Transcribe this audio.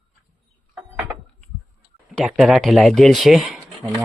Tractor आठेला आहे देलशे आणि.